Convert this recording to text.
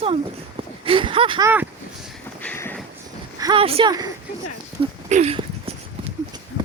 Ха-ха. А, все.